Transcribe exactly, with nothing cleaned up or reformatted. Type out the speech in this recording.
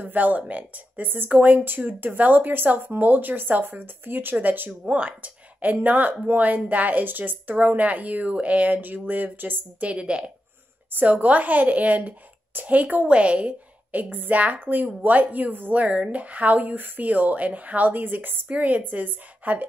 Development. This is going to develop yourself, mold yourself for the future that you want, and not one that is just thrown at you and you live just day to day. So go ahead and take away exactly what you've learned, how you feel, and how these experiences have